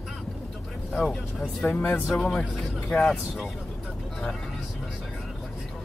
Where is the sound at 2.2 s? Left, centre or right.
Centre.